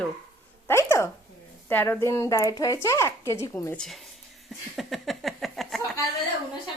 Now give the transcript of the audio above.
তাই তো? 13 দিন ডায়েট হয়েছে, 1 কেজি কমেছে। সকালবেলা।